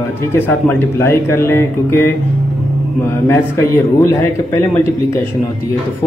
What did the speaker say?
3 के साथ मल्टीप्लाई कर लें, क्योंकि मैथ्स का ये रूल है कि पहले मल्टीप्लिकेशन होती है। तो।